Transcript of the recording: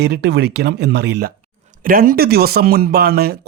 പേരിട്ട് വിളിക്കണം എന്നറിയില്ല. 2 ദിവസം മുൻപാണ്.